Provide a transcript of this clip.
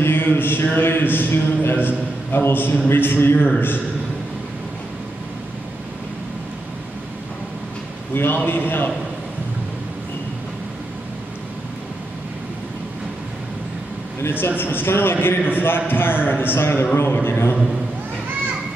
You as surely as soon as I will soon reach for yours. We all need help. And it's kind of like getting a flat tire on the side of the road, you know.